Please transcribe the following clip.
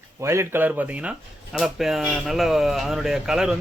Violet colour பார்த்தீங்கன்னா நல்லா அதனுடைய கலர் வந்து.